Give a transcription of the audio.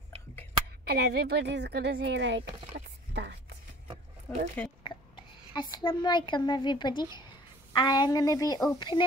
Okay. And everybody's gonna say like, what's that? Okay. Assalamu alaikum everybody. I am gonna be opening.